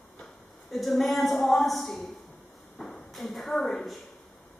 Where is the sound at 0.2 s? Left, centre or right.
Centre.